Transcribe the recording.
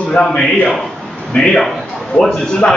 本上没有，没有，我只知道。